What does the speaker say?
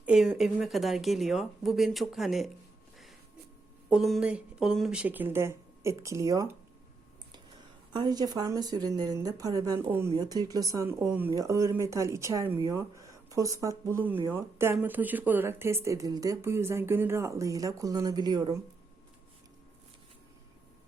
Evime kadar geliyor. Bu beni çok hani olumlu bir şekilde etkiliyor. Ayrıca farmasi ürünlerinde paraben olmuyor, triklosan olmuyor, ağır metal içermiyor, fosfat bulunmuyor. Dermatolojik olarak test edildi. Bu yüzden gönül rahatlığıyla kullanabiliyorum.